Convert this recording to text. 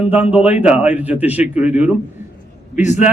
Dolayı da ayrıca teşekkür ediyorum. Bizler